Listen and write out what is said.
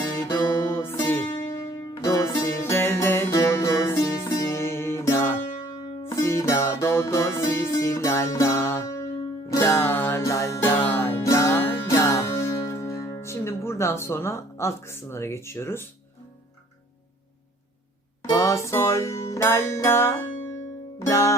Do, si, do, si, re, re, do, do, si, si, la, si, la, do, do, si, si, la, la, la, la, la, la, la. Şimdi buradan sonra alt kısımlara geçiyoruz. Fa, sol, la, la, la.